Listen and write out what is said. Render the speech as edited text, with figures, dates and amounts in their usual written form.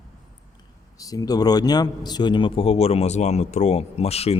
Всім доброго дня! Сьогодні ми поговоримо з вами про машину.